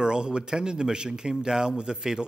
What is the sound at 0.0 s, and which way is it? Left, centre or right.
A man's voice, centre.